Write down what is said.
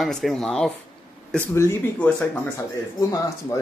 Jetzt drehen wir mal auf. Ist eine beliebige Uhrzeit, machen wir es halt 11 Uhr mal zum Beispiel.